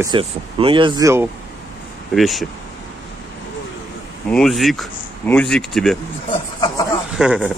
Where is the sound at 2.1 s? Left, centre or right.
Centre.